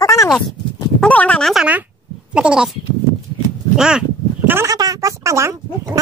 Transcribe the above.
Ke kanan guys. Untuk yang kanan sama seperti ini guys. Nah, kanan ada pos panjang.